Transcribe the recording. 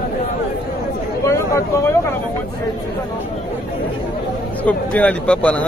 Bien lipapa na.